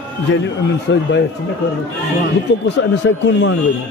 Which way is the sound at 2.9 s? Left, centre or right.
Left.